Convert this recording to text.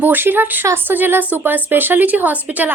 বসিরহাট স্বাস্থ্য জেলা super speciality hospital.